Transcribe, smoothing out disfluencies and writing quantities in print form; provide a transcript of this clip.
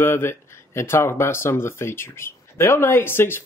Of it and talk about some of the features. The 09864